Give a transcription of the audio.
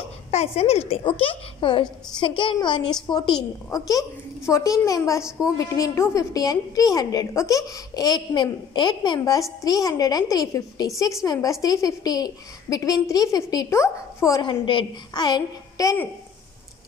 पैसे मिलते। Okay, second one is 14. Okay, 14 members को between 250 and 300. Okay, 8 members 300 and 350, 6 members 350, between 350 to 400 and 10.